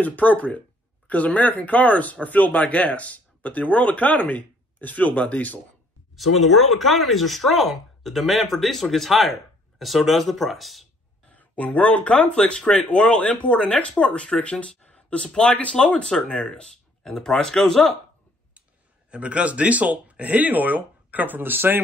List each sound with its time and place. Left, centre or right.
0.0 s speech: left
6.1 s speech: centre
11.3 s speech: left
15.2 s speech: centre
16.2 s speech: left
17.0 s speech: centre
19.0 s speech: right